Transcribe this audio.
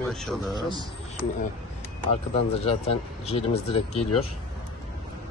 Açalım. Şimdi evet, arkadan da zaten jelimiz direkt geliyor.